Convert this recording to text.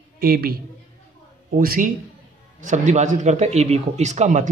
AB, OC समद्विभाजित करता है AB को। इसका मतलब।